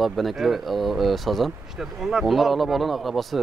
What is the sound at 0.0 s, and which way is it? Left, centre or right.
Speech, centre.